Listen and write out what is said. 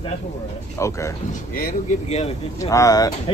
That's where we're at. Okay. Yeah, it'll get together. All right.